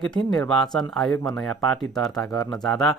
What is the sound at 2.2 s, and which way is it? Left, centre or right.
Speech, centre.